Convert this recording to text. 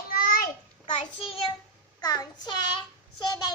Ơi, còn xe.